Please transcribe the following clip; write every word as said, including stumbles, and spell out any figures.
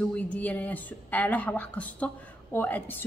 Weydiiyanayaan su-aalaha wax kasta oo aad.